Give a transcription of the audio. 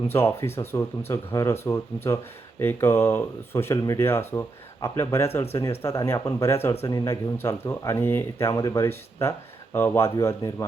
तुमचं ऑफिस असो, तुमचं घर असो, तुमचं एक सोशल मीडिया असो, आपल्या बऱ्याच अडचणी असतात आणि आपण बऱ्याच अडचणींना घेऊन चालतो आणि त्यामध्ये बरेचदा वादविवाद निर्माण.